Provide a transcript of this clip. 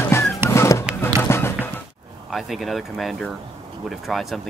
I think another commander would have tried something.